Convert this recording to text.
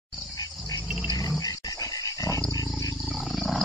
(no speech)